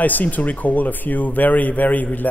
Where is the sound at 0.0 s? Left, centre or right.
Left.